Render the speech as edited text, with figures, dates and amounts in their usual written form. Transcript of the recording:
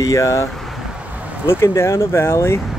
Looking down the valley.